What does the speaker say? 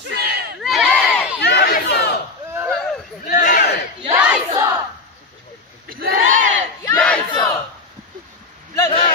Jajco! Jajco!